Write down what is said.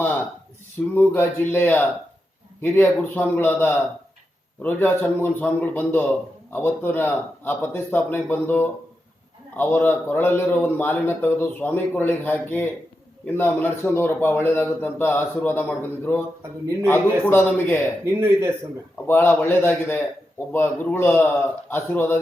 ಶಿವಮೊಗ್ಗ ಜಿಲ್ಲೆಯ ಹಿರಿಯ ಗುರುಸ್ವಾಮಿಗಳಾದ ರೋಜಾ ಷಣ್ಮುಗನ್ ಸ್ವಾಮಿಗಳು ಬಂದು ಅವತ್ತಿನ ಆ ಪ್ರತಿಷ್ಠಾಪನೆಗೆ ಬಂದು ಅವರ ಕೊರಳಲ್ಲಿರೋ ಒಂದು ಮಾಲಿನ ತೆಗೆದು ಸ್ವಾಮಿ ಕೊರಳಿಗೆ ಹಾಕಿ ಇನ್ನು ನಡ್ಸ್ಕೊಂಡು ಹೋಗ್ರಪ್ಪ, ಒಳ್ಳೇದಾಗುತ್ತೆ ಅಂತ ಆಶೀರ್ವಾದ ಮಾಡಿ ಬಂದಿದ್ರು. ಅದು ನಿನ್ನೂ ಇದೆ. ಅದು ಕೂಡ ನಮಗೆ ಇನ್ನೂ ಇದೆ ಸ್ವಾಮಿ. ಬಹಳ ಒಳ್ಳೇದಾಗಿದೆ. ಒಬ್ಬ ಗುರುಗಳ ಆಶೀರ್ವಾದ.